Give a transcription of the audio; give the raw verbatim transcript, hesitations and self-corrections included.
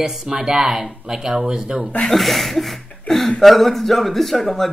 Diss my dad like I always do. I want to drop a diss track on my.